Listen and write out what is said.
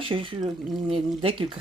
Що декілька.